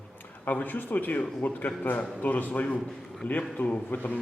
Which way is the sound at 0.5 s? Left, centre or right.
Left.